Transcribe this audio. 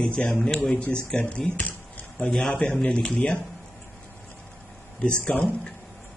नीचे हमने वही चीज़ कर दी और यहाँ पे हमने लिख लिया डिस्काउंट।